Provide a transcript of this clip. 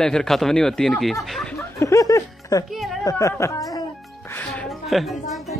फिर खत्म नहीं होती इनकी।